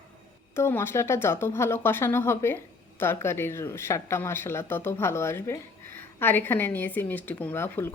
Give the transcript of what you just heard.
তো মশলাটা যত ভালো কষানো হবে তরকারির স্বাদটা মশলা তত ভালো আসবে। আর এখানে নিয়েছি মিষ্টি কুমড়া, ফুল।